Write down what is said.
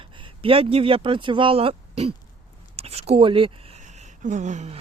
5 днів я працювала в школі.